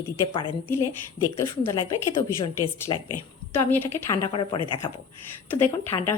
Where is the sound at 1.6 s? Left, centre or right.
Centre.